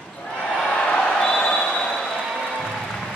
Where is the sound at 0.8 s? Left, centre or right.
Left.